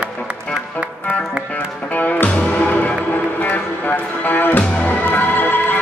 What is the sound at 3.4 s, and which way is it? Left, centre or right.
Music, left.